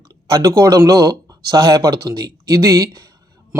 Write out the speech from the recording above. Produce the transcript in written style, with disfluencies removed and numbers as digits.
అడ్డుకోవడంలో సహాయపడుతుంది. ఇది.